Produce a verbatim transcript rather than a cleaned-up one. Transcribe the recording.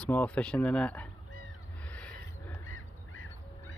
Small fish in the net.